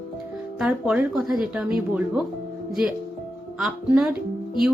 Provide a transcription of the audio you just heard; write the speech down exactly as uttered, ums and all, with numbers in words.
তারপরের কথা যেটা আমি বলবো যে আপনার।